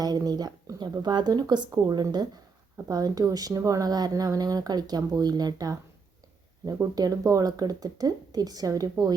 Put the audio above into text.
ഉണ്ടായിരുന്നില്ല. അപ്പോൾ പാതുവിനൊക്കെ സ്കൂളുണ്ട്. അപ്പോൾ അവൻ ട്യൂഷന് പോണ കാരണം അവനങ്ങനെ കളിക്കാൻ പോയില്ല കേട്ടോ. പിന്നെ കുട്ടികൾ ബോളൊക്കെ എടുത്തിട്ട് തിരിച്ചവർ പോയി.